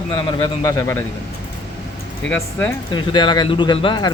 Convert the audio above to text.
আপনার আমার বেতন বাসায় পাঠিয়ে দিবেন, ঠিক আছে? তুমি শুধু এলাকায় লুডো খেলবা আর।